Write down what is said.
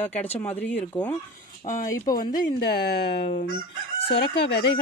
கிடைச்ச மாதிரியும் இருக்கும். இப்போ வந்து இந்த சொரக்காய் விதைகள்.